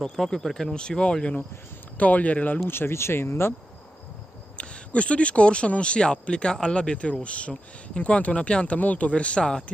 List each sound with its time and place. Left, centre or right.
0.0 s speech: centre
2.0 s speech: left
2.7 s speech: left
4.6 s speech: left
8.7 s speech: left